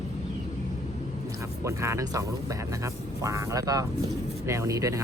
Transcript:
นะครับควรทาทั้งสองรูปแบบนะครับ ขวางแล้วก็ แนวนี้ด้วยนะครับ